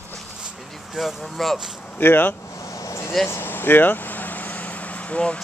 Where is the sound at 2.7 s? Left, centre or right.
Left.